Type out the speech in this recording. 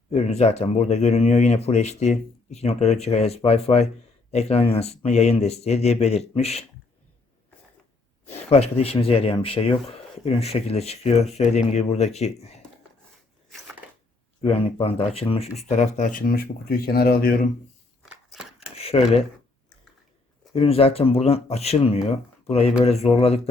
Ürün zaten burada görünüyor. Yine Full HD 2.4 GHz Wi-Fi, ekran yansıtma, yayın desteği diye belirtmiş. Başka da işimize yarayan bir şey yok. Ürün şu şekilde çıkıyor. Söylediğim gibi buradaki güvenlik bandı açılmış. Üst taraf da açılmış. Bu kutuyu kenara alıyorum. Şöyle. Ürün zaten buradan açılmıyor. Burayı böyle zorladıktan